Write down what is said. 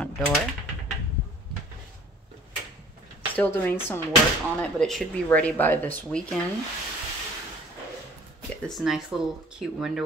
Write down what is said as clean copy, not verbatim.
Door. Still doing some work on it, but it should be ready by this weekend. Get this nice little cute window.